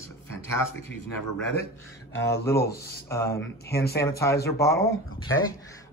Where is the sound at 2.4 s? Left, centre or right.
Centre.